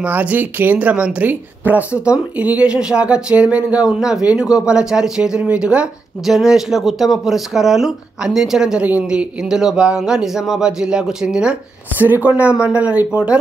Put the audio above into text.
మాజీ కేంద్ర మంత్రి, ప్రస్తుతం ఇరిగేషన్ శాఖ చైర్మన్గా ఉన్న వేణుగోపాలాచారి చేతుల మీదుగా జర్నలిస్టులకు ఉత్తమ పురస్కారాలు అందించడం జరిగింది. ఇందులో భాగంగా నిజామాబాద్ జిల్లాకు చెందిన సిరికొండ మండల రిపోర్టర్.